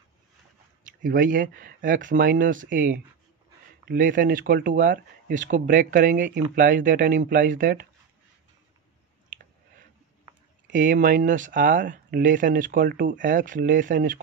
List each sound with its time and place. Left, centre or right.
0.8 s speech: right
10.7 s speech: right